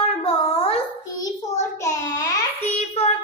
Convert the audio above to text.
Ball. C for cat. C for